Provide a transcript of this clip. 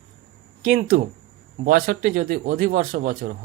কিন্তু বছরটি যদি অধিবর্ষ বছর।